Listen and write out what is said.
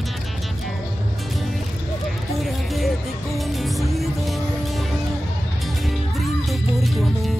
Por haberte conocido, brindo por tu amor.